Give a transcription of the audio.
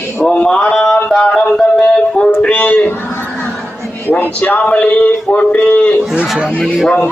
ஓம் ஆனந்தானந்தமே போற்றி. ஓம் சியாமலி போற்றி. ஓம்.